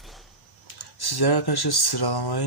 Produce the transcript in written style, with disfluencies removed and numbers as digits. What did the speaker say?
Sizlere arkadaşlar sıralamayı.